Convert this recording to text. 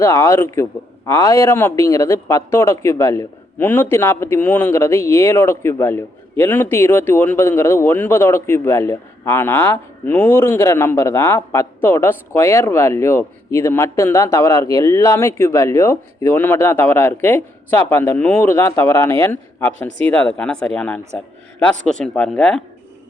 6 cube. 1000 அப்படிங்கிறது 10ஓட cube value. 343ங்கிறது 7ஓட cube value. 729ங்கிறது 9ஓட cube value. ஆனால் 100ங்கிற number தான் 10ஓட ஸ்கொயர் வேல்யூ. இது மட்டும்தான் தவறாக இருக்குது. எல்லாமே கியூப் வேல்யூ, இது ஒன்று மட்டும் தான் தவறாக இருக்குது. ஸோ அப்போ அந்த 100 தான் தவறான எண். ஆப்ஷன் சி தான் அதுக்கான சரியான answer. Last question பாருங்கள்.